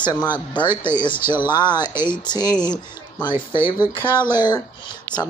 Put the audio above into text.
My birthday is July 18, my favorite color. So I'm